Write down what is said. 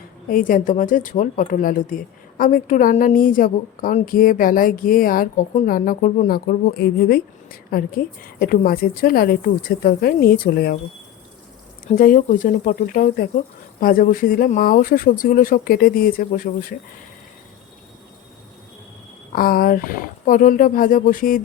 এই জ্যান্ত মাছের ঝোল পটল আলু দিয়ে। আমি একটু রান্না নিয়ে যাব, কারণ গিয়ে বেলায় গিয়ে আর কখন রান্না করব না করব এই ভেবেই আর কি একটু মাছের ঝোল আর একটু উচ্ছের তরকারি নিয়ে চলে যাব। যাই হোক, ওই জন্য পটলটাও দেখো ভাজা বসিয়ে দিলাম। মা অবশ্য সবজিগুলো সব কেটে দিয়েছে বসে বসে। আর পটলটা ভাজা বসিয়ে।